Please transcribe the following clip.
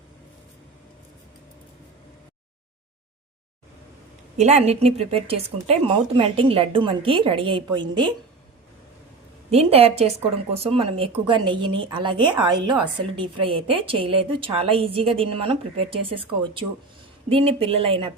ఇలా అన్నిటినీ ప్రిపేర్ చేసుకుంటే మౌత్ మెల్టింగ్ లడ్డు మనకి రెడీ అయిపోయింది. దీన్ని తయారు చేసుకోవడం కోసం మనం ఎక్కువగా నెయ్యిని అలాగే ఆయిల్లో అస్సలు డీప్ ఫ్రై అయితే చేయలేదు. చాలా ఈజీగా దీన్ని మనం ప్రిపేర్ చేసేసుకోవచ్చు. దీన్ని పిల్లలైనా